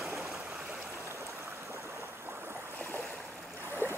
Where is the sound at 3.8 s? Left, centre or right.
Left.